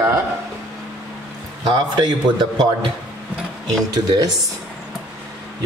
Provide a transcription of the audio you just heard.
After you put the pod into this, you